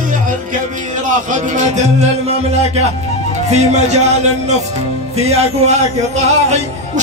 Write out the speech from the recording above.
الكبيرة خدمة للمملكة في مجال النفط في أقوى قطاعي.